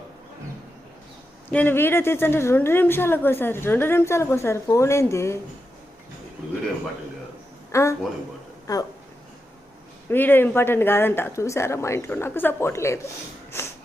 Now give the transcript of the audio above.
నేను వీడియో తీస్తుంటే 2 నిమిషాలకు ఒకసారి, 2 నిమిషాలకు ఒకసారి ఫోన్ ఏంది? ఇప్పుడు వీడియో ఇంపార్టెంట్ కాదు, ఆ? Phone important. Video important కాదంట. చూసారా, మా ఇంట్లో నాకు సపోర్ట్ లేదు.